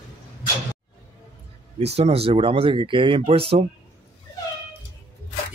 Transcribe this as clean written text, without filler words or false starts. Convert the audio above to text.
Listo, nos aseguramos de que quede bien puesto.